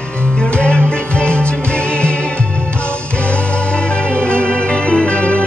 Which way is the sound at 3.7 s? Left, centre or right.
Left.